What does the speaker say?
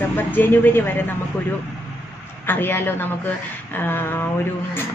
December, ജനുവരി വരെ നമുക്കൊരു അറിയാലോ, നമുക്ക് ഒരു.